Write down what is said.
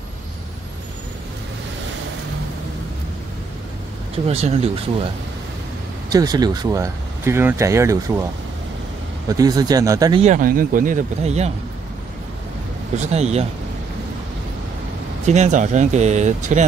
这块像是柳树啊，这个是柳树啊，就这种窄叶柳树啊，我第一次见到，但是叶好像跟国内的不太一样，不是太一样。今天早晨给车辆。